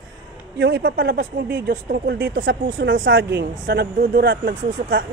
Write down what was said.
Yung ipapalabas kong videos tungkol dito sa puso ng saging, sa nagdudura at nagsusuka.